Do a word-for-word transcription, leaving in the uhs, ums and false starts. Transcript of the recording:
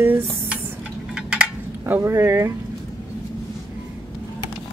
Over here.